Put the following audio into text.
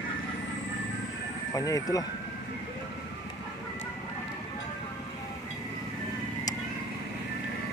Pokoknya itulah.